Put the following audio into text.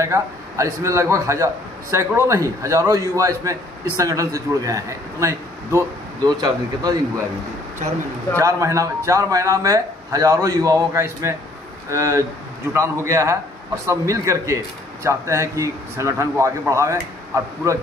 जाएगा। और इसमें लगभग हजार, सैकड़ों नहीं हजारों युवा इसमें इस संगठन से जुड़ गए हैं। इतना ही 2-4 दिन, कितना दिन हुआ है अभी? 4 महीना। 4 महीना में हजारों युवाओं का इसमें जुटान हो गया है और सब मिल करके चाहते हैं कि संगठन को आगे बढ़ावें और पूरा।